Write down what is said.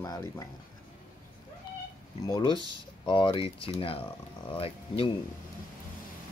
Mulus original like new.